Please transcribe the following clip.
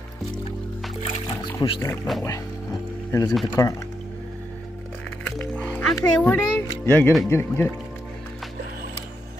Let's push that that way. Here, let's get the car out. I play with it? Yeah, get it, get it, get it.